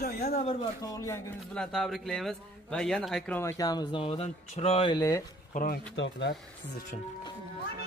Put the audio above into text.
Yana bir bor tug'ilgan kuningiz bilan tabriklaymiz va yana Akrom akamiz nomidan chiroyli Qur'on kitoblar siz uchun.